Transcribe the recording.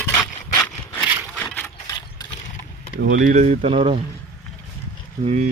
Holi తీస్తున్నారా?